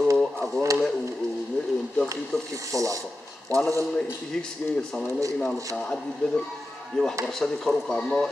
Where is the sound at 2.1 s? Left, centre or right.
Right.